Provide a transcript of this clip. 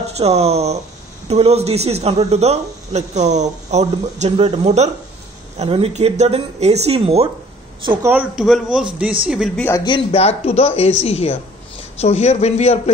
12 volts DC is converted to the our generator motor, and when we keep that in AC mode, so called 12 volts DC will be again back to the AC here. So here when we are